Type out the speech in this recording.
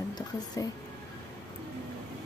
To kasi.